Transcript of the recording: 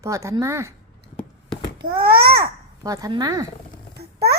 พ่อทันมา พ่อทันมา